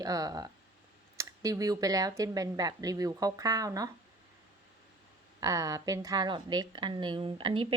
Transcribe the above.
รีวิวไปแล้วเจนเป็นแบบรีวิวคร่าวๆเนาะ เป็น tarot deck อันนึง อันนี้เป็น